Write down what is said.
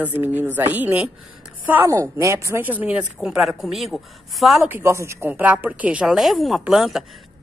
E meninos aí, né? Falam, né? Principalmente as meninas que compraram comigo, falam que gostam de comprar, porque já levam uma planta.